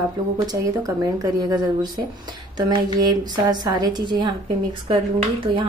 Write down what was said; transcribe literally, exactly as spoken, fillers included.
आप लोगों को चाहिए तो कमेंट करिएगा ज़रूर से। तो मैं ये सा, सारे चीज़ें यहाँ पे मिक्स कर लूँगी। तो यहाँ।